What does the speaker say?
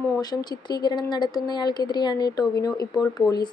മോശം ചിത്രീകരണം നടത്തുന്നയാൾക്കെതിരെയാണ് ടൊവിനോ ഇപ്പോൾ പോലീസ്.